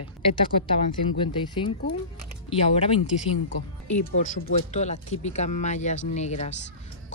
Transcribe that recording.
Estas costaban 55 y ahora 25. Y por supuesto las típicas mallas negras.